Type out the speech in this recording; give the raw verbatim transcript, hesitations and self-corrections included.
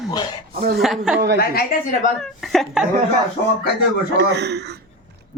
আমরা ভাই খাইতেছি রে বল। সব খাইতে হইব সব।